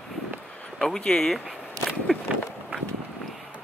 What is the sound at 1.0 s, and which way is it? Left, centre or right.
Speech, centre.